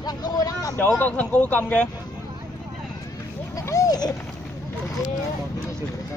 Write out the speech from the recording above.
Chỗ con thằng cu cầm kìa.